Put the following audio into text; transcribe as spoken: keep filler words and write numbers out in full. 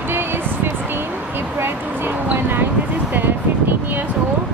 Today is fifteen April two thousand nineteen. This is the fifteen years old.